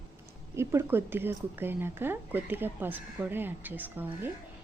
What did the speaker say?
ఇప్పుడు కొద్దిగా కుక్ అయినాక కొద్దిగా పసుపు కూడా యాడ్ చేసుకోవాలి.